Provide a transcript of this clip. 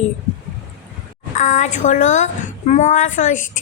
আজ হলো মহাষষ্ঠী।